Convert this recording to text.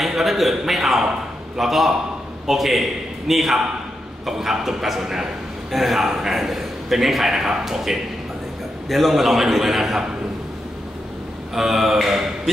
แล้วถ้าเกิดไม่เอาเราก็โอเค นี่ครับขอบคุณครับจบการสนทนาเลยนะครับ ได้เลย เป็นเงื่อนไขนะครับโอเค เอาเลยครับเดี๋ยวลอง มาดูกันนะครับ